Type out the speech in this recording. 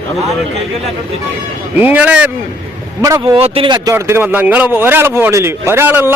നിങ്ങളെ ഇവിടെ പോത്തിന് കച്ചവടത്തിന് വന്ന നിങ്ങള് ഒരാള് ഫോണില് ഒരാളുള്ള.